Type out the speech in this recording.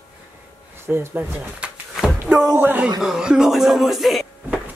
See you, Spencer. No way! No, it's almost it!